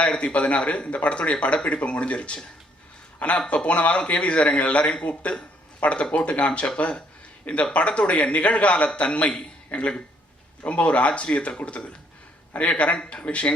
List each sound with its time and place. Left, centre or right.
0.2 s speech: left